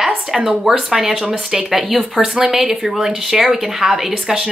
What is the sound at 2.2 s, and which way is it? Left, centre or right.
Speech, right.